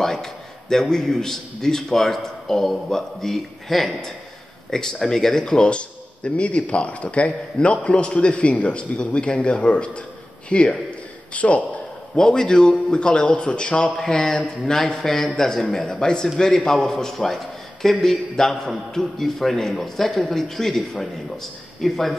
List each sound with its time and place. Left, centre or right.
0.0 s a man's voice: centre; by 11.8 s left
12.2 s a man's voice: centre
14.4 s a man's voice: centre